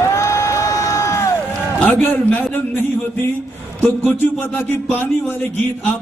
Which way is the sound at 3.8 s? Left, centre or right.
Left.